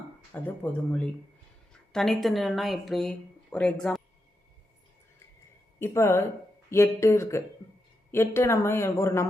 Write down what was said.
அது பொதுமொழி. தனித்து நின்றுனா எப்படி? ஒரு எக்ஸாம்பிள், இப்போ 8 இருக்குது. 8 நம்ம ஒரு.